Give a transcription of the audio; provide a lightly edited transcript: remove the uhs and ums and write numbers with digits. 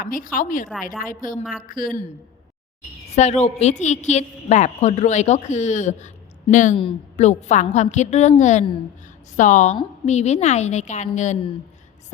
ำให้เขามีรายได้เพิ่มมากขึ้น สรุปวิธีคิดแบบคนรวยก็คือ 1. ปลูกฝังความคิดเรื่องเงิน 2. มีวินัยในการเงิน